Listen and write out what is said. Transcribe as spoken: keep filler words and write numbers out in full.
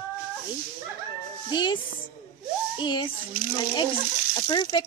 Okay. This is an ex- a perfect